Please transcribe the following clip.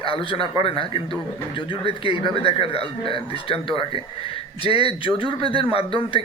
আলোচনা করে না, কিন্তু যজুর্বেদকে এইভাবে দেখার দৃষ্টান্ত রাখে যে যজুর্বেদের মাধ্যম থেকে।